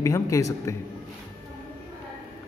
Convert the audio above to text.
भी हम कह सकते हैं।